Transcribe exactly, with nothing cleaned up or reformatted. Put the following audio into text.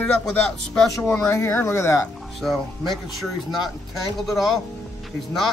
Ended up with that special one right here. Look at that. So making sure he's not entangled at all. He's not.